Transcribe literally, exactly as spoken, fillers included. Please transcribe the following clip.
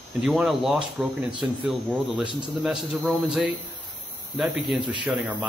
And do you want a lost, broken, and sin-filled world to listen to the message of Romans eight? That begins with shutting our mouth.